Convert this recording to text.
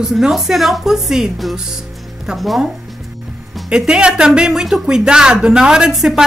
Não serão cozidos, tá bom? E tenha também muito cuidado na hora de separar.